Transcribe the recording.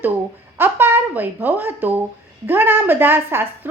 હતો, અપાર વૈભવ હતો, ઘણા બધા શાસ્ત્રો.